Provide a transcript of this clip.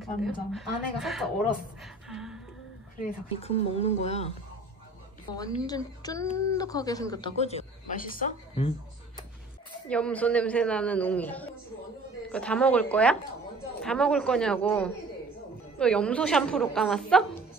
완전. 안에가 살짝 얼었어. 그래서 이 금 먹는 거야. 완전 쫀득하게 생겼다, 그지? 맛있어? 응. 염소 냄새 나는 웅이. 그거 다 먹을 거야? 다 먹을 거냐고. 너 염소 샴푸로 감았어?